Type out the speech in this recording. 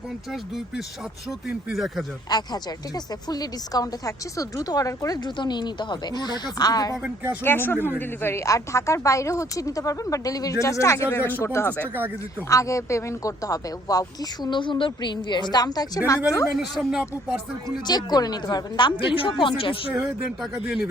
50, দুই পিস 700, তিন পিস 1000। 1000, ঠিক আছে। ফুললি ডিসকাউন্টে থাকছে, সো দ্রুত অর্ডার করে দ্রুত নিয়ে নিতে হবে। পুরো ঢাকা সিটিতে পাবেন cash on cash on home delivery. আর ঢাকার বাইরে হচ্ছে নিতে পারবেন, বাট ডেলিভারি চার্জটা আগে পেমেন্ট করতে হবে। টাকা আগে দিতে হবে। আগে পেমেন্ট করতে হবে। ওয়াও, কি সুন্দর সুন্দর প্রিন্ট ভিউয়ার্স। দাম থাকছে মাত্র ডেলিভারি ম্যানের সামনে আপু পার্সেল খুলে চেক করে নিতে পারবেন। দাম 350। হয়ে দেন টাকা দিয়ে নেবেন।